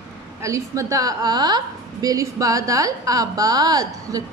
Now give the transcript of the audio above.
अलिफ मद्दा आ, बेलिफ बा दाल आबाद।